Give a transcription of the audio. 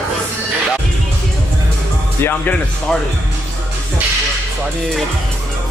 Yeah, I'm getting it started. So I need.